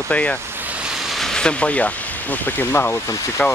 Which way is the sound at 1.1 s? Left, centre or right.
Centre.